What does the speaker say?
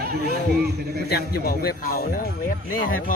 รู้จักอยู่บ่เว็บเขานะ เว็บ นี่ให้พ่อ